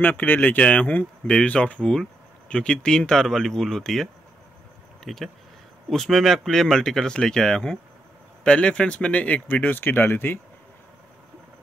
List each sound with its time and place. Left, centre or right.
0.0 s speech: left